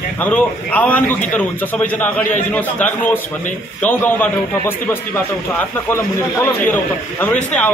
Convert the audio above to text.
हाम्रो आह्वानको गीतहरू हुन्छ, सबैजना अगाडि आइदिनुहोस्, जाग्नुहोस् भन्ने, गाउँ गाउँबाट उठ, बस्ती बस्तीबाट उठ, हातमा कलम हुने कलम लिएर उठ, हाम्रो यस्तै।